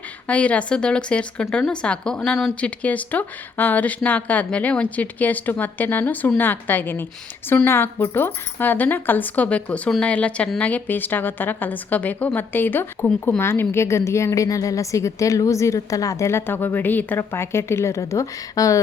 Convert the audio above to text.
ಈ ರಸದೊಳಗೆ ಸೇರಿಸ್ಕೊಂಡ್ರೂ ಸಾಕು. ನಾನು ಒಂದು ಚಿಟಿಕೆಯಷ್ಟು ಅರಿಶಿನ ಹಾಕಾದ್ಮೇಲೆ ಒಂದು ಚಿಟಿಕೆಯಷ್ಟು ಮತ್ತೆ ನಾನು ಸುಣ್ಣ ಹಾಕ್ತಾಯಿದ್ದೀನಿ. ಸುಣ್ಣ ಹಾಕ್ಬಿಟ್ಟು ಅದನ್ನು ಕಲಿಸ್ಕೋಬೇಕು. ಸುಣ್ಣ ಎಲ್ಲ ಚೆನ್ನಾಗಿ ಪೇಸ್ಟ್ ಆಗೋ ಥರ ಕಲಿಸ್ಕೋಬೇಕು. ಮತ್ತು ಇದು ಕುಂಕುಮ ನಿಮಗೆ ಗಂದಿಗೆ ಅಂಗಡಿನಲ್ಲೆಲ್ಲ ಸಿಗುತ್ತೆ. ಲೂಸ್ ಇರುತ್ತಲ್ಲ, ಅದೆಲ್ಲ ತಗೋಬೇಡಿ. ಈ ಥರ ಪ್ಯಾಕೆಟ್ ಇಲ್ಲಿರೋದು.